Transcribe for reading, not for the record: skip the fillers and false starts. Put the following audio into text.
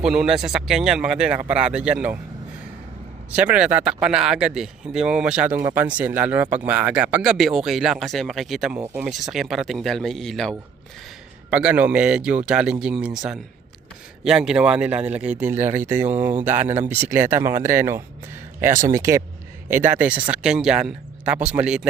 Puno ng sasakyan yan, mga dre, nakaparada dyan, no. Siyempre natatakpan na agad eh. Hindi mo masyadong mapansin, lalo na pag maaga. Pag gabi okay lang kasi makikita mo kung may sasakyan parating dahil may ilaw. Pag ano, medyo challenging minsan. Yan, ginawa nila, nilagay din nila rito yung daanan ng bisikleta, mga dre, no. Kaya sumikip. Eh dati sasakyan dyan, tapos maliit na.